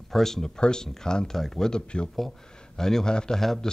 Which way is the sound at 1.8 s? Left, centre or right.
Left.